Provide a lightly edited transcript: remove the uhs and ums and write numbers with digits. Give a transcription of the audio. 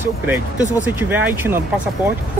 Seu crédito. Então, se você tiver ITIN number, passaporte,